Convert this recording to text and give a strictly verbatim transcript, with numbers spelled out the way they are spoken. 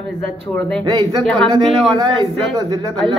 इज्जत छोड़ दें। इज्जत तो अल्लाह देने वाला है, इज्जत और जिल्लत।